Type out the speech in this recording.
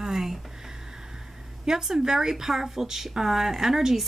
You have some very powerful energies